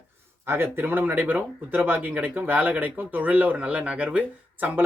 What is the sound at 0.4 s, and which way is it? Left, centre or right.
Speech, right.